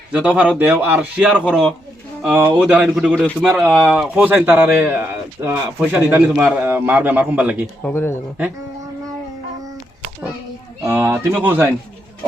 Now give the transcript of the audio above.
যত পারো দেও আর শেয়ার করো। ও দেখইন কোটি কোটি তোমার, কও চাইন তারারে, পয়সা দিতা নি তোমার মার বেমার কমবার লাগি? হ্যাঁ? তুমি কও চাইন।